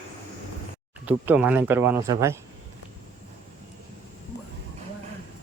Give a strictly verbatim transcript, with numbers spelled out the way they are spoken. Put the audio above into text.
ધૂપ તો માને કરવાનો છે ભાઈ.